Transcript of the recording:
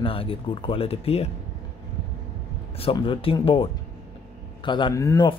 Nah get good quality pay. Something to think about. 'Cause enough.